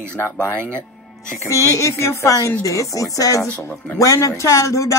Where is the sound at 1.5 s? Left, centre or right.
Left.